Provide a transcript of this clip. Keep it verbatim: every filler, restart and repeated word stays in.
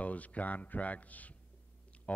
Those contracts.